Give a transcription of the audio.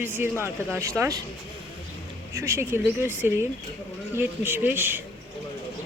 120 arkadaşlar. Şu şekilde göstereyim. 75.